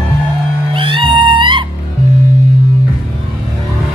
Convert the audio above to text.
(no speech)